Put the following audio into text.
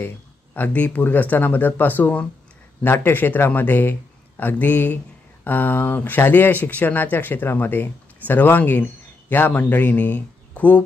अगदी पूरग्रस्तांना मदतपासून नाट्यक्षेत्रामध्ये, अगदी शालेय शिक्षणाच्या क्षेत्रामध्ये सर्वांगीण ह्या मंडळींनी खूप.